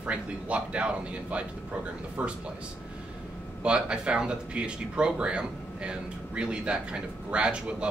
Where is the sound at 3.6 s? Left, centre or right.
Centre.